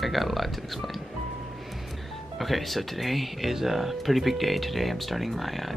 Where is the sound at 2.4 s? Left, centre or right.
Centre.